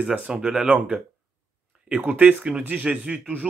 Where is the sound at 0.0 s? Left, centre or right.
Right.